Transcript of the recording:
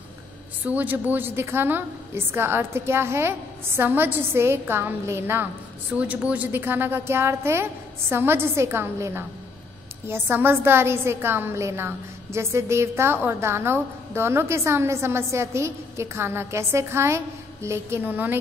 सूझबूझ दिखाना, इसका अर्थ क्या है? समझ से काम लेना। सूझबूझ दिखाना का क्या अर्थ है? समझ से काम लेना या समझदारी से काम लेना। जैसे देवता और दानव दोनों के सामने समस्या थी कि खाना कैसे खाएं, लेकिन उन्होंने।